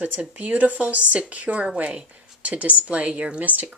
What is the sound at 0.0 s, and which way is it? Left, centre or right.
Speech, right.